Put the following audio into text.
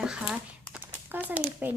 นะคะ ก็จะมีเป็น